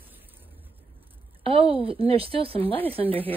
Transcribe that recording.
Oh, and there's still some lettuce under here.